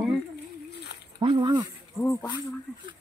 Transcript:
வாங்க வாங்க, ஓ வாங்க வாங்க.